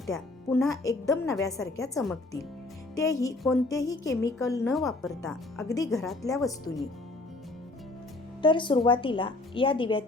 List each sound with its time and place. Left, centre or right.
0.0 s a woman's voice: centre
8.4 s a woman's voice: centre